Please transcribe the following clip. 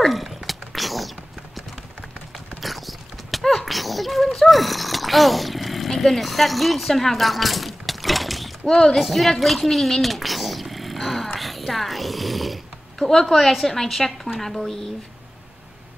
Ah, where's my wooden sword? Oh, my goodness. That dude somehow got mine. Whoa, this dude has way too many minions. Ah, die. But luckily I set my checkpoint, I believe.